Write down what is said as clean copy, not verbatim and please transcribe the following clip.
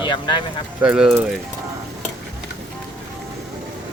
ทียมได้ไหมครับ ใส่เลย